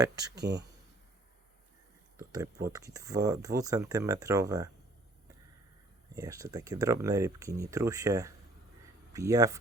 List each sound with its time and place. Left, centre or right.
0.3 s speech: right
2.1 s speech: centre
6.1 s speech: centre